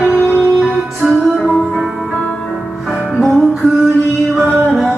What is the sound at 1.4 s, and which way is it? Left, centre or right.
Music, centre.